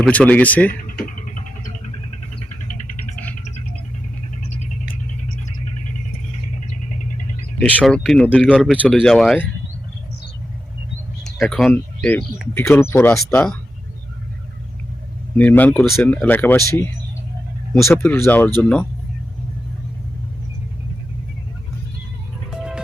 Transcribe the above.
চলে গেছে। এই সড়কটি নদীর গর্ভে চলে যাওয়ায় এখন এই বিকল্প রাস্তা নির্মাণ করেছেন এলাকাবাসী মুসাফির যাওয়ার জন্য।